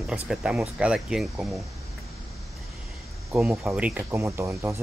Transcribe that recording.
Respetamos cada quien como fabrica, como todo. Entonces.